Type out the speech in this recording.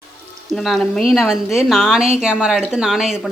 இங்கே நான் மீனை வந்து நானே கேமரா எடுத்து நானே இது பண்ணி.